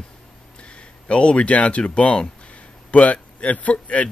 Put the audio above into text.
All the way down to the bone. But at